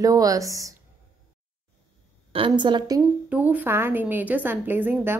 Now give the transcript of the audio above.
Below us. I am selecting two fan images and placing them.